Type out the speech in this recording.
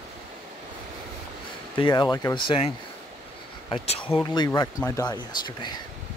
But yeah, like I was saying, I totally wrecked my diet yesterday.